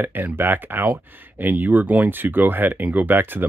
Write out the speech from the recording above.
And back out, and you are going to go ahead and go back to the